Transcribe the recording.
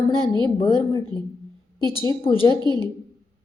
ब्राह्मणाने बर म्हटले. तिची पूजा केली.